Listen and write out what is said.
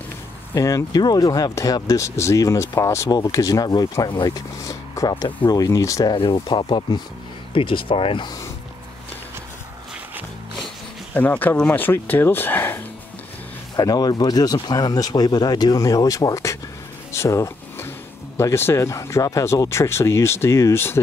And you really don't have to have this as even as possible because you're not really planting like crop that really needs that. It'll pop up and be just fine. And I'll cover my sweet potatoes. I know everybody doesn't plant them this way, but I do, and they always work. So, like I said, Drop has old tricks that he used to use.